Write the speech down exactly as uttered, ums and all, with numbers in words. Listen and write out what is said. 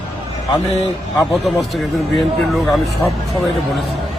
আমি আপাতমস্তক একজন বিএনপির লোক, আমি সব সময় এটা বলেছি।